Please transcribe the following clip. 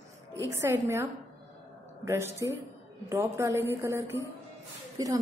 एक साइड में आप ब्रश से ड्रॉप डालेंगे कलर की, फिर हम।